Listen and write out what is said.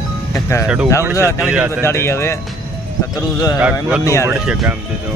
ચડવું પડશે. દાડી હવે કરવું જોઈએ, એમ નહીં પડશે કામ બીજું.